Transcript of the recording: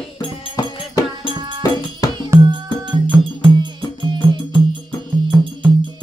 है। पराई होती है बेटी।